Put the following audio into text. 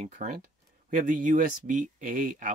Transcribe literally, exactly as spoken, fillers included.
Current. We have the U S B A